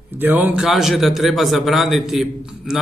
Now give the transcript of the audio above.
Gde on kaže da treba zabraniti.